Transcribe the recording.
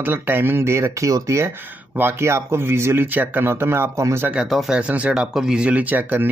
मतलब टाइमिंग दे रखी होती है, बाकी आपको विजुअली चेक करना होता है। मैं आपको हमेशा कहता हूँ फैशन सेट आपको विजुअली चेक करनी।